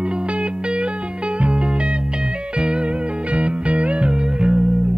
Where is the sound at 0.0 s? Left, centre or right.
Right.